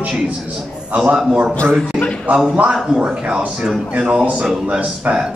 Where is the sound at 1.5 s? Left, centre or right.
Left.